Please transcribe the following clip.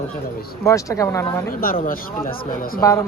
বয়সটা কেমন আনুমানিক? 12 মাস প্লাস মাইনাস। 12।